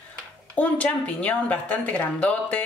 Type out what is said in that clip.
Un champiñón bastante grandote.